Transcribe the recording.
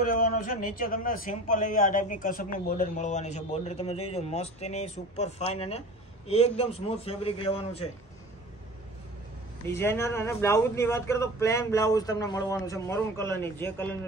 રહેવાનો છે. નીચે તમને સિમ્પલ એવી આ ટાઈપની કસબની બોર્ડર મળવાની છે. બોર્ડર તમે જોઈ જો, મસ્તની સુપર ફાઇન અને એકદમ સ્મૂથ ફેબ્રિક રહેવાનું છે, ડિઝાઇનર. અને બ્લાઉઝની વાત કરીએ તો પ્લેન બ્લાઉઝ તમને મળવાનું છે, મરૂન કલરની, જે કલરની.